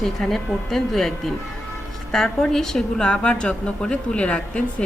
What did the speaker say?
সেখানে পড়তেন দু একদিন, তারপরই সেগুলো আবার যত্ন করে তুলে রাখতেন।